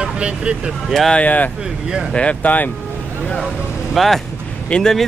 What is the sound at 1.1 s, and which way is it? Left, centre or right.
Speech, left.